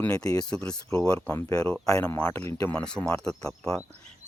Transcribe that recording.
అయితే యేసుక్రీస్తు ప్రభువారు పంపారో ఆయన మాటలు వింటే మనసు మారుతుంది తప్ప.